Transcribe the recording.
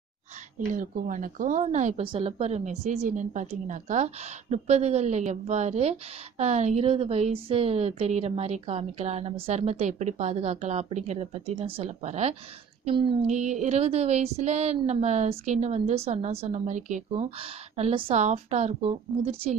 எல்லோருக்கும் வணக்கம். நான் இப்போ சொல்ல போகிற மெசேஜ் என்னென்னு பார்த்தீங்கன்னாக்கா, 30களில் எவ்வாறு 20 வயசு தெரிகிற மாதிரி காமிக்கலாம், நம்ம சருமத்தை எப்படி பாதுகாக்கலாம் அப்படிங்கிறத பற்றி தான் சொல்ல போகிறேன். 20 வயசில் நம்ம ஸ்கின்னு வந்து சொன்னால் சொன்ன மாதிரி கேட்கும், நல்லா சாஃப்டாக இருக்கும். முதிர்ச்சி.